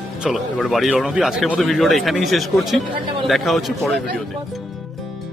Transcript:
চলো এবার বাড়ি রওনা দিই। আজকের মতো ভিডিওটা এখানেই শেষ করছি, দেখা হচ্ছে পরের ভিডিওতে।